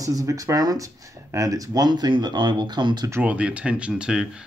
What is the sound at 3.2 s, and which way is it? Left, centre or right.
Speech, right.